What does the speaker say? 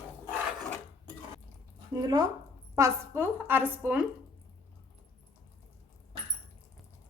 ఇందులో పసుపు అర స్పూన్.